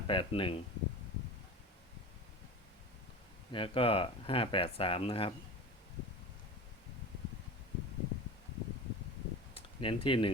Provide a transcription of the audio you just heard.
581 แล้วก็583นะครับ เน้นที่